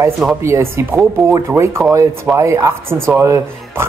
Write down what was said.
Hobby SC Pro Boot Recoil 2 18 Zoll.